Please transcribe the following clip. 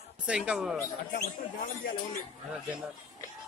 ఇంకా అట్లా మొత్తం జనాలను తీయాలి ఓన్లీ. జనాలు.